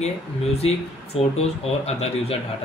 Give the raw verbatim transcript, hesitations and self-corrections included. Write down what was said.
Music, photos और other user data.